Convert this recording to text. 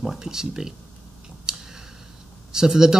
My PCB. So for the